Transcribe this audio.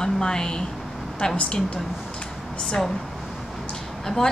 On my type of skin tone. So I bought